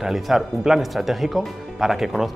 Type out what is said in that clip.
Realizar un plan estratégico para que conozcan.